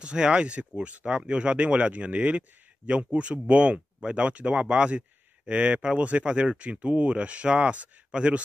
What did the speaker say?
R$ esse curso, tá? Eu já dei uma olhadinha nele e é um curso bom, vai te dar uma base para você fazer tintura, chás, fazer os